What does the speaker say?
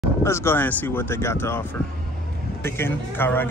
Let's go ahead and see what they got to offer. Chicken karaage.